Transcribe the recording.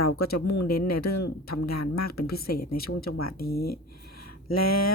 เราก็จะมุ่งเน้นในเรื่องทำงานมากเป็นพิเศษในช่วงจังหวะนี้ แล้